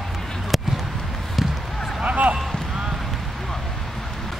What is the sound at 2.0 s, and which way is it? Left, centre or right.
Speech, right.